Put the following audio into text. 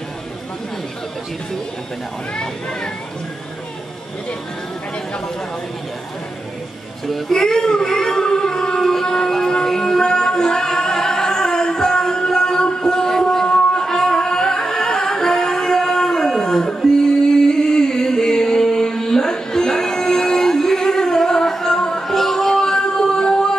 Inna hadzal Qur'ana yahdi lillati hiya aqwam.